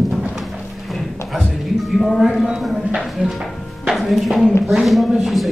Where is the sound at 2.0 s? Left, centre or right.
Centre.